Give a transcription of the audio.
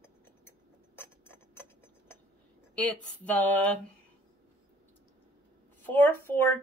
It's the 442